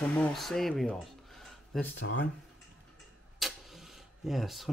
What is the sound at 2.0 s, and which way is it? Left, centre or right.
Speech, left.